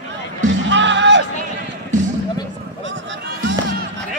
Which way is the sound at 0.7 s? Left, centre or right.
Right.